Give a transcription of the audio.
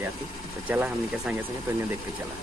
जाती। तो चला हमनी के संगे संगे तो देखते चला।